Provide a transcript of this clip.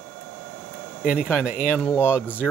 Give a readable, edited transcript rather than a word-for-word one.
Any kind of analog